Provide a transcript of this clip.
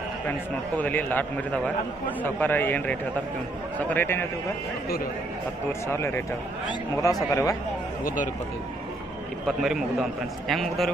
Friends, ನೋಡ್ಕೋಬೋದಲ್ಲಿ lot ಮರಿದಾವ. ಸಾವ್ಕಾರ ಏನು rate ಹೇಳ್ತಾರೆ ಕೇಳಿ. ಸಾವ್ಕಾರ, ರೇಟ್ ಏನು ಹೇಳ್ತೀವಿ? 10,500 ರೇಟ್. ಮುಗ್ದಾವ ಸಾವ್ಕಾರ ಇವ? ಮುಗ್ದವ್ರಿ 25. 20 ಮರಿ ಮುಗ್ದಾವ ಫ್ರೆಂಡ್ಸ್. ಹೆಂಗೆ ಮುಗ್ದವ್ರಿ?